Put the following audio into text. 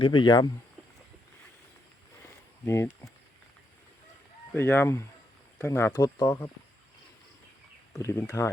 เดี๋ยวพยายาม นี่ พยายาม ทางหน้าทดต่อครับ ตัวนี้เป็นท้าย